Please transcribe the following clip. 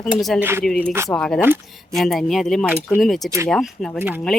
നമ്മുടെ ചാനലിന്റെ പുതിയ വീഡിയോയിലേക്ക് സ്വാഗതം. ഞാൻ തന്നെ അതിൽ മൈക്കൊന്നും വെച്ചിട്ടില്ല. അപ്പോൾ ഞങ്ങൾ